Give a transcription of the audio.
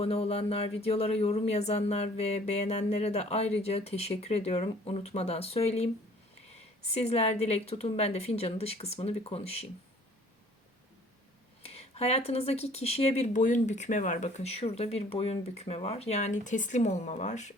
Abone olanlar, videolara yorum yazanlar ve beğenenlere de ayrıca teşekkür ediyorum. Unutmadan söyleyeyim. Sizler dilek tutun, ben de fincanın dış kısmını bir konuşayım. Hayatınızdaki kişiye bir boyun bükme var. Bakın şurada bir boyun bükme var. Yani teslim olma var.